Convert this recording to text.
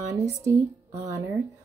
Honesty, honor,